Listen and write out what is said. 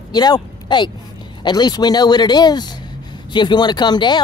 You know, hey, at least we know what it is. So if you want to come down.